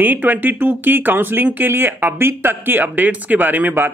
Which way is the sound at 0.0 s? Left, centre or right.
Right.